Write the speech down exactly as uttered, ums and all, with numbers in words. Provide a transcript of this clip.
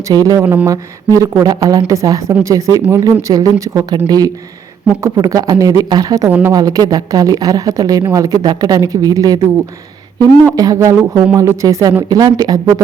చేయలేవనమ్మా. మీరు కూడా అలాంటి సాహసం చేసి మూల్యం చెల్లించుకోకండి. ముక్కు పుడక అనేది అర్హత ఉన్న వాళ్ళకే దక్కాలి, అర్హత లేని వాళ్ళకి దక్కడానికి వీల్లేదు. ఎన్నో యాగాలు హోమాలు చేశాను. ఇలాంటి అద్భుత.